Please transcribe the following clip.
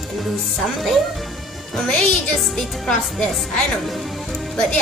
And do something? Or maybe you just need to cross this. I don't know. But yeah.